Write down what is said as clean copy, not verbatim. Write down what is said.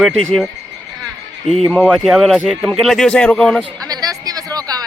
બેઠી છે, એ મવાથી આવેલા છે. તમે કેટલા દિવસ અહીંયા રોકાવાના છો? અમે 10 દિવસ રોકાવાના.